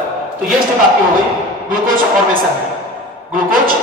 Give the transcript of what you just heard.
तो ये स्टेप आपकी हो गई ग्लूकोज फॉर्मेशन, glucose.